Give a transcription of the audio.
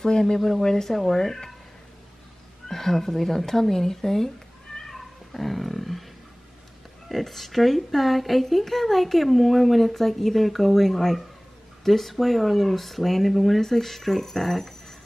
Hopefully I'm able to wear this at work. Hopefully don't tell me anything. It's straight back. I think I like it more when it's like either going like this way or a little slanted, but when it's like straight back,